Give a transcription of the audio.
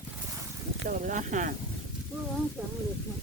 ต้นละห้า ผู้แข็งลูก